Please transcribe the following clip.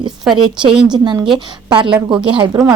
For A change ನನಗೆ ಪಾರ್ಲರ್ಗೆ ಹೋಗಿ eyebrow.